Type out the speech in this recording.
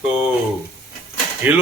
તો.